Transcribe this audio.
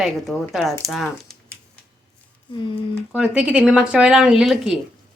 आहे ग तो तळाचा. कळते की ते मी मागच्या वेळेला आणलेलं की.